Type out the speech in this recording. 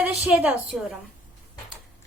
De şey de asıyorum.